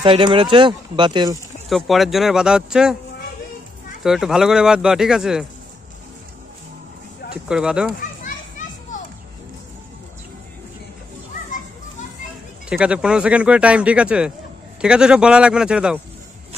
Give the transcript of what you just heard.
সাইডে মেরেছে, বাতিল। তো পরের জনের বাঁধা হচ্ছে, তো একটু ভালো করে বাঁধবা, ঠিক আছে? ঠিক করে বাঁধো। ঠিক আছে, 15 সেকেন্ড করে টাইম, ঠিক আছে? ঠিক আছে, সব বলা লাগবে না, ছেড়ে দাও।